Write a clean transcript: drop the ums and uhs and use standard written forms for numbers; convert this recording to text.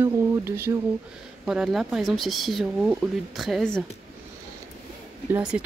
Euros, 2 euros. Voilà, là par exemple c'est 6 euros au lieu de 13. Là c'est